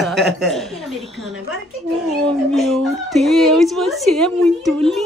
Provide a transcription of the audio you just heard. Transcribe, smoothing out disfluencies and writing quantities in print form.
Americana. Agora que Oh, meu Deus, você é muito